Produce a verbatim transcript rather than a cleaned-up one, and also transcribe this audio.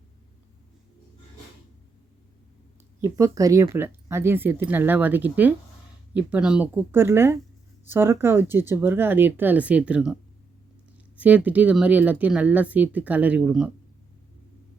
இப்போ கறிவேப்பிலை அதையும் சேர்த்து நல்லா வதக்கிட்டு இப்போ நம்ம குக்கரில் சொரக்காய் வச்சு வச்ச பிறகு அதை எடுத்து அதில் சேர்த்துருங்க. சேர்த்துட்டு இது மாதிரி எல்லாத்தையும் நல்லா சேர்த்து கலரி விடுங்க.